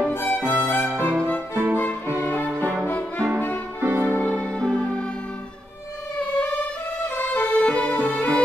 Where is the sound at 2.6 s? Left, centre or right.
Right.